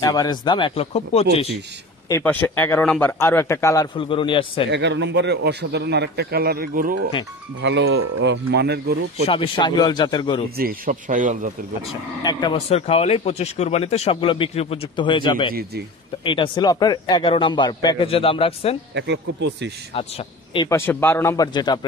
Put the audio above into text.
Average দাম 1,25,000। এই পাশে 11 নাম্বার আরো একটা কালারফুল গরু নিয়ে আসছেন। 11 নম্বরে অসাধারণ আরেকটা কালারের গরু, ভালো মানের গরু, সবই শাহিওয়াল জাতের গরু। জি, সব শাহিওয়াল জাতের গরু। আচ্ছা, একটা বছর খাওয়ালেই 25 কুরবানিতে সবগুলো বিক্রি উপযুক্ত হয়ে যাবে। জি জি। তো এটা ছিল আপনার 11 নাম্বার প্যাকেজে দাম রাখছেন 1,25,000। আচ্ছা, এই পাশে 12 নাম্বার যেটা।